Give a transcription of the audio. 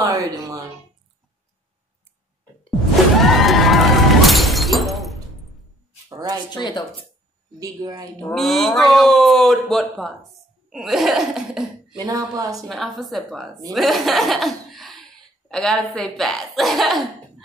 Already, man. Dig out. Right straight out. Dig right out. Dig out, but pass. Me not pass. Me have to say pass. I gotta say pass.